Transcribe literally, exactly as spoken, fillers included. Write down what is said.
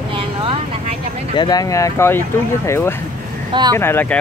Ngàn nữa là hai trăm lẻ năm. Dạ đang coi chú giới thiệu. Cái này là kẹo.